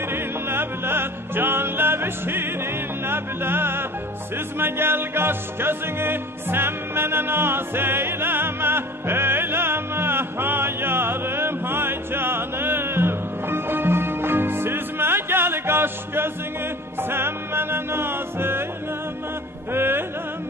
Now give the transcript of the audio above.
Şirin ləblər, can ləbi şirin ləblər. Süzmə gəl qaş gözünü, sən mənə naz eyləmə, eyləmə, hay yarım, hay canım. Süzmə gəl qaş gözünü, sən mənə naz eyləmə, eyləmə.